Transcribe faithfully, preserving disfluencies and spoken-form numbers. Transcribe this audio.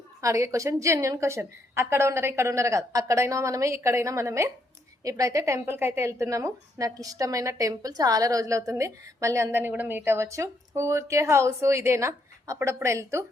అడిగే question genuine question. అక్కడ ఉండరు ఇక్కడ ఉండరు కాదు, అక్కడైనా మనమే ఇక్కడైనా మనమే. ఇప్పుడైతే టెంపుల్కి అయితే వెళ్తున్నాము. నాకు ఇష్టమైన టెంపుల్, చాలా రోజులు అవుతుంది. మళ్ళీ అందరినీ కూడా మీట్ అవ్వచ్చు. ఊరికే హౌస్ ఇదేనా, అప్పుడప్పుడు వెళ్తూ.